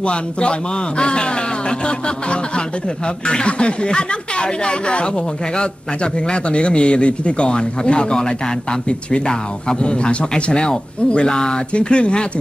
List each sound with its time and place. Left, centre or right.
0.0 s speech: left